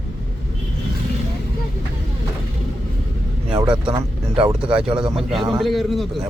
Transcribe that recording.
ഇനി അവിടെ എത്തണം. എന്നിട്ട് അവിടുത്തെ കാഴ്ചകളൊക്കെ നമുക്ക് കാണാം. പിന്നെ.